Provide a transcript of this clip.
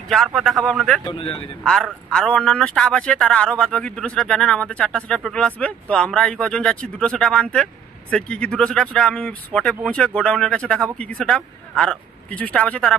যাওয়ার পর দেখাবো আপনাদের। আর আরও অন্যান্য স্টাফ আছে, তারা আরও বাদবাকি দুটো সেট জানেন, আমাদের চারটা সেট টোটাল আসবে। তো আমরা এই কজন যাচ্ছি দুটো সেট আনতে। সে কী কী দুটো সেট সেটা আমি স্পটে পৌঁছে গোডাউনের কাছে দেখাবো কী কী সেট। আর কিছু স্টাফ আছে তারা।